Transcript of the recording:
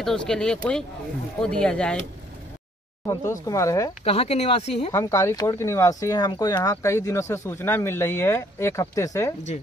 तो उसके लिए कोई वो दिया जाए। संतोष कुमार है। कहाँ के निवासी हैं? हम कारीकोट के निवासी हैं। हमको यहाँ कई दिनों से सूचना मिल रही है, एक हफ्ते से। जी।